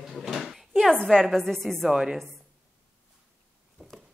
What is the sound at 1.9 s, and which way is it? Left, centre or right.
Speech, centre.